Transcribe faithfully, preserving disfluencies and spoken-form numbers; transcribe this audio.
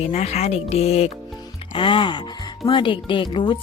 นะคะเด็กๆอ่าเมื่อเด็กๆรู้